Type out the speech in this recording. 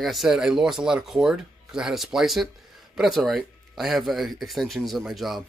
Like I said, I lost a lot of cord because I had to splice it, but that's all right. I have extensions at my job.